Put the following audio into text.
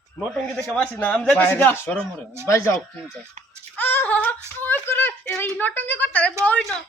নটঙ্গি দেখে বাসি না, আমি যাইতেছি গা। শরম রে ভাই, যাও তুমি যাও। আহা, ওই করে এই নটঙ্গি করতে রে বই না।